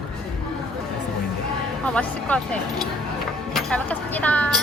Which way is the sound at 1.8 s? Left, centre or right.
Centre.